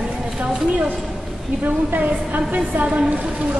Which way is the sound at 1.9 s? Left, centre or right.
Right.